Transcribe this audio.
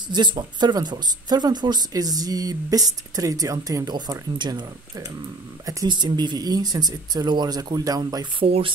This one, Fervent Force. Fervent Force is the best trait the Untamed offer in general, at least in PvE, since it lowers the cooldown by 4